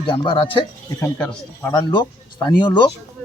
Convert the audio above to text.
জানবার আছে এখানকার পাড়ার লোক, স্থানীয় লোক।